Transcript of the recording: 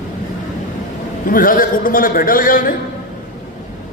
तुम्ही साध्या कुटुंबाला भेटायला गेला नाही.